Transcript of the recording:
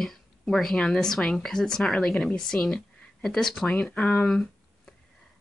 Working on this wing because it's not really going to be seen at this point.